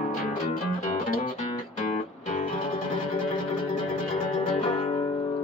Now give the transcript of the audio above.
(no speech)